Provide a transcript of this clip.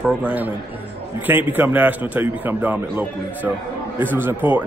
Program, and you can't become national until you become dominant locally. So this was important.